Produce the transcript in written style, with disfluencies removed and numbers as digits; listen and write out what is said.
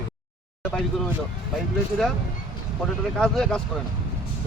বাইর করে হইলো, বাইর করে সেটা কন্ট্রাক্টরের কাজ হয়ে কাজ করে না।